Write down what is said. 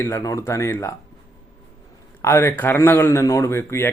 ಇಲ್ಲ, ನೋಡ್ತಾನೇ ಇಲ್ಲ. ಆದರೆ ಕರ್ಣಗಳನ್ನ ನೋಡಬೇಕು.